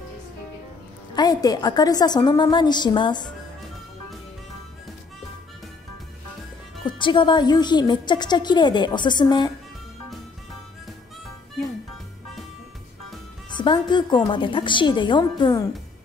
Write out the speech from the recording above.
あえて明るさそのままにします。こっち側夕日めちゃくちゃ綺麗でおすすめ。スバン空港までタクシーで4分。